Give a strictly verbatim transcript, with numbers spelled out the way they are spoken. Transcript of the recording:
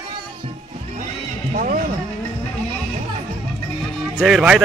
जयवीर भाई।